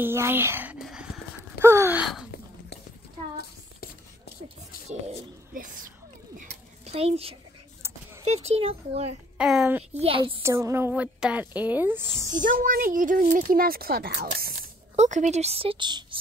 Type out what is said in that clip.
Tops. Let's do this one. Plain shirt. 1504. Yes. I don't know what that is. If you don't want it, you're doing Mickey Mouse Clubhouse. Oh, could we do Stitch?